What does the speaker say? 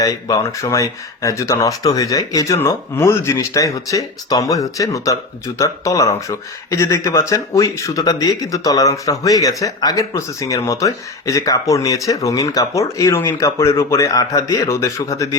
বা অনেক সময় জুতা নষ্ট হয়ে যায়। এই জন্য মূল জিনিসটাই হচ্ছে, স্তম্ভই হচ্ছে জুতার তলার অংশ। এই যে দেখতে পাচ্ছেন ওই সুতোটা দিয়ে কিন্তু তলার অংশটা হয়ে গেছে আগের প্রসেসিং এর মতোই। এই যে কাপড় নিয়েছে, রঙিন কাপড়, এই রঙিন কাপড়ের উপরে আঠা দিয়ে রোদে শুকাতে দিয়ে।